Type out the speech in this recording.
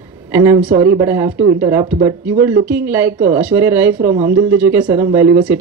And I'm sorry, but I have to interrupt. But you were looking like Aishwarya Rai from Hum Dil De Chuke Sanam while you were sitting.